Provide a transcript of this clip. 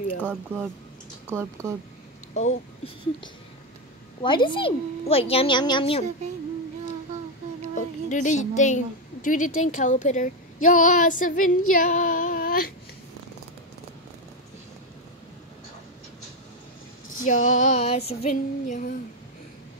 Glub, glub, glub, glub. Oh. Why does he, like, yum, yum, yum, yum? Oh, do the thing. Do the thing, Calipitter. Yeah, Savinia. Yeah, Savinia.